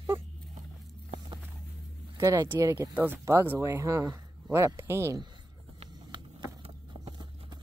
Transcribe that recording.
Good idea to get those bugs away, huh? What a pain.